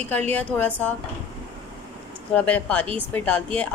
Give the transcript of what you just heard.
कर लिया थोड़ा सा, थोड़ा मैंने पानी इसमें डाल दिया है।